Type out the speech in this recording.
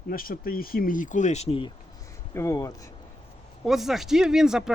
Насчет тієї хімії колишньої. От. От захотів він.